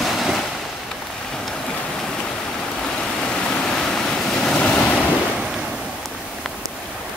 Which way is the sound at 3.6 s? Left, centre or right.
Centre.